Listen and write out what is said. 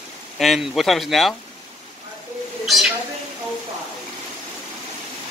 And what time is it now? It is 11:05.